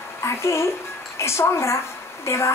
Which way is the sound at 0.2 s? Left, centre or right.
Left.